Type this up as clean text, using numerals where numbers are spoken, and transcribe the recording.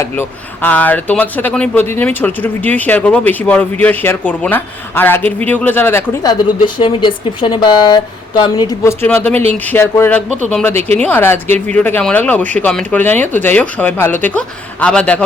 লাগলো। আর তোমাদের সাথে এখন আমি প্রতিদিন আমি ছোটো ছোটো ভিডিও শেয়ার করবো, বেশি বড় ভিডিও শেয়ার করবো না। আর আগের ভিডিওগুলো যারা দেখোনি তাদের উদ্দেশ্যে আমি ডেসক্রিপশানে বা কমিউনিটি পোস্টের মাধ্যমে লিঙ্ক শেয়ার করে রাখবো, তো তোমরা দেখে নিও। আর আজকের ভিডিওটা কেমন লাগলো অবশ্যই কমেন্ট করে জানিও। তো যাই হোক, সবাই ভালো থেকো, আবার দেখা।